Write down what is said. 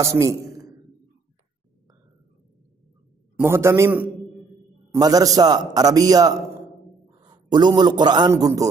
Qasmi, मुहतमिम Madrasa Arabia उलूमुल Quran Guntur.